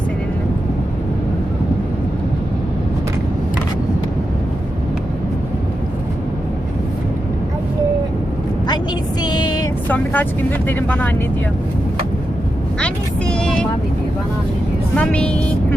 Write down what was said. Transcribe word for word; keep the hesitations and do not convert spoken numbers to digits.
Seninle. Annesi. Son birkaç gündür Derin bana anne diyor. Annesi. Mami diyor, bana anne diyor. Mami.